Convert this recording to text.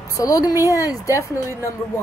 So Logan Meehan is definitely number one.